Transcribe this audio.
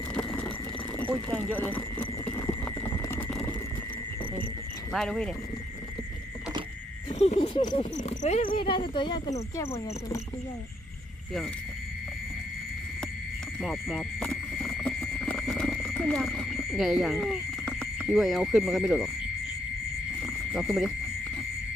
อุ้ยแกงเยอะเลย นี่มาดูพี่เนี่ย เฮ้ยพี่ได้แต่ตัวใหญ่แต่หนูเก็บหมดไงตัวเล็กตัวใหญ่ เรื่อง หมอบหมอบ ขึ้นยัง ใหญ่อย่าง พี่ว่าเอาขึ้นมันก็ไม่โดดหรอก ลองขึ้นมาดิ